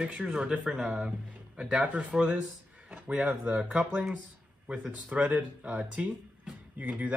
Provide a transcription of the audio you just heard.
Fixtures or different adapters for this. We have the couplings with its threaded T. You can do that.